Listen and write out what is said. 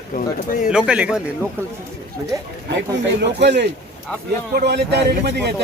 Local आहे का? Local म्हणजे. लोकल आहे, एक्सपोर्ट वाले त्या रेटमध्ये घेतात.